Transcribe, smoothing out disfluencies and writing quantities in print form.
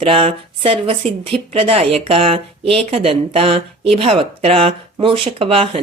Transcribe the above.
ಸರ್ವಸಿದ್ಧಿಪ್ರದಾಯಕ Ekadanta ಇಭವಕ್ತ್ರ ಮೂಷಕವಾಹನ.